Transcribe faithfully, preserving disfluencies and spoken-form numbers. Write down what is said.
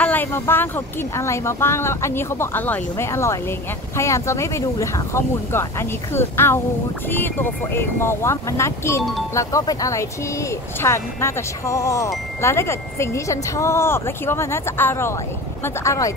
อะไรมาบ้างเขากินอะไรมาบ้างแล้วอันนี้เขาบอกอร่อยหรือไม่อร่อยอะไรเงี้ยพยายามจะไม่ไปดูหรือหาข้อมูลก่อนอันนี้คือเอาที่ตัวโฟเองมองว่ามันน่ากินแล้วก็เป็นอะไรที่ฉันน่าจะชอบแล้วถ้าเกิดสิ่งที่ฉันชอบและคิดว่ามันน่าจะอร่อยมันจะอร่อย